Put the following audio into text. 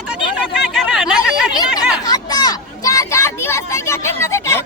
4-4 દિવસ થઈ ગયા, કેમ નથી?